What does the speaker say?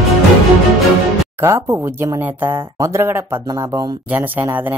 కాపు ఉద్యమ నేత ముద్రగడ పద్మనాభం, జనసేన అధినేత.